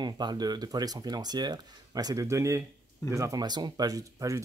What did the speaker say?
On parle de projection financière, on essaie de donner des informations, pas juste.